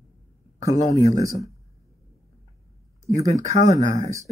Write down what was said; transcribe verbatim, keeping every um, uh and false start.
Colonialism. You've been colonized.